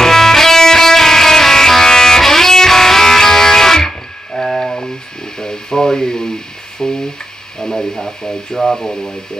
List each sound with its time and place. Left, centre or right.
0.0 s music: centre
5.4 s a sound: left
7.6 s radio: centre
8.5 s speech: centre
8.8 s speech: left